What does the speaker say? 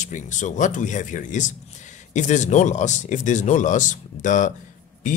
Spring. So what we have here is, if there is no loss, the P.